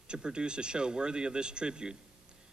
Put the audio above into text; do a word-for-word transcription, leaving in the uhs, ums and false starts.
To produce a show worthy of this tribute.